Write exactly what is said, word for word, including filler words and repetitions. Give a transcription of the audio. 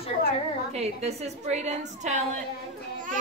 Okay, this is Braden's talent.